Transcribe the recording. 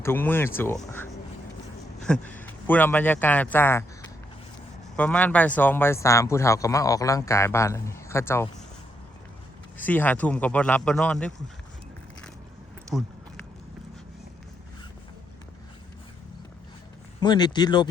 ถุงมือสัว ผู้นำบรรยากาศจ้า ประมาณบ่าย 2 บ่าย 3 ผู้เฒ่าก็มาออกกำลังกายบ้านอันนี้ เขาเจ้า 4-5 ทุ่มก็บ่หลับบ่นอนเด้พู้น พู้น มื้อนี้ติดลบ